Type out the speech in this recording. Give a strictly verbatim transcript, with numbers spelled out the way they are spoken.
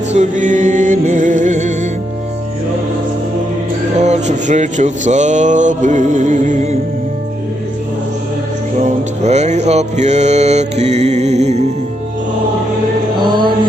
Winy, choć w życiu całym rząd Twej opieki. Panie.